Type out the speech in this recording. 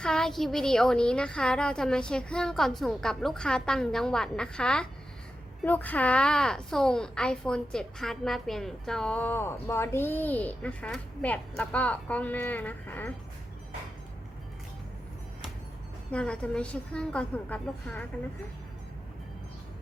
ค่ะคลิปวิดีโอนี้นะคะ เราจะมาเช็คเครื่องก่อนส่งกับลูกค้าต่างจังหวัดนะคะ ลูกค้าส่ง iPhone 7 Plus มาเปลี่ยนจอ body นะคะ แบตแล้วก็กล้องหน้านะคะ เดี๋ยวเราจะมาเช็คเครื่องก่อนส่งกับลูกค้ากันนะคะ